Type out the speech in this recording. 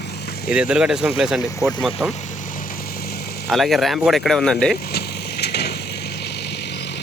ఇది ఎద్దులు కట్టేసుకునే ప్లేస్ అండి కోర్టు మొత్తం. అలాగే ర్యాంప్ కూడా ఇక్కడే ఉందండి.